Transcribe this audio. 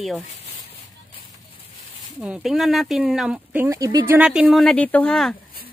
Tingnan natin, i-video natin muna dito ha.